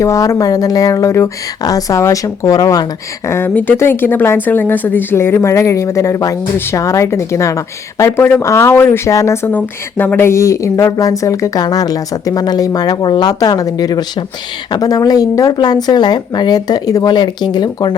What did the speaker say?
മിക്കവാറും മഴ നനയാനുള്ളൊരു സാവകാശം കുറവാണ്. മുറ്റത്ത് നിൽക്കുന്ന പ്ലാന്റ്സുകൾ നിങ്ങൾ ശ്രദ്ധിച്ചിട്ടില്ലേ, ഒരു മഴ കഴിയുമ്പോൾ തന്നെ അവർ ഭയങ്കര ഉഷാറായിട്ട് നിൽക്കുന്നതാണ്. പലപ്പോഴും ആ ഒരു ഉഷാർനെസ് ഒന്നും നമ്മുടെ ഈ ഇൻഡോർ പ്ലാന്റ്സുകൾക്ക് കാണാറില്ല. സത്യം പറഞ്ഞാൽ ഈ മഴ കൊള്ളാത്തതാണ് അതിന്റെ ഒരു പ്രശ്നം. അപ്പോൾ നമ്മൾ ഇൻഡോർ പ്ലാന്റ്സുകളെ മഴയത്ത് ഇതുപോലെ ഇടയ്ക്കെങ്കിലും കൊണ്ട്